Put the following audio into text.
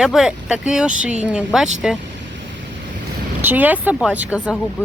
Тебе такий ошийник, бачите? Чиясь собачка загубила.